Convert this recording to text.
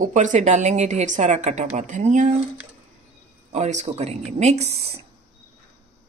ऊपर से डालेंगे ढेर सारा कटा हुआ धनिया और इसको करेंगे मिक्स।